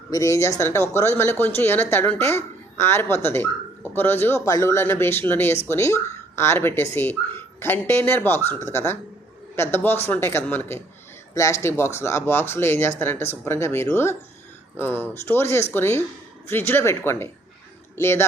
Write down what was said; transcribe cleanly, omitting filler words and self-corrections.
మీరు ఏం చేస్తారంటే ఒక్కరోజు మళ్ళీ కొంచెం ఏమైనా తడి ఉంటే ఆరిపోతుంది. ఒక్కరోజు పళ్ళులోనే బేషన్లోనే వేసుకొని ఆరబెట్టేసి కంటైనర్ బాక్స్ ఉంటుంది కదా, పెద్ద బాక్సులు ఉంటాయి కదా మనకి ప్లాస్టిక్ బాక్సులు, ఆ బాక్సులో ఏం చేస్తారంటే శుభ్రంగా మీరు స్టోర్ చేసుకొని ఫ్రిడ్జ్లో పెట్టుకోండి. లేదా.